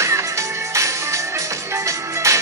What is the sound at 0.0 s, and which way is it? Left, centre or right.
Music, right.